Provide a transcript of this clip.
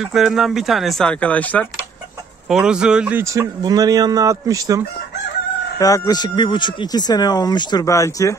Çocuklarından bir tanesi arkadaşlar. Horozu öldüğü için bunların yanına atmıştım. Yaklaşık 1,5-2 sene olmuştur belki.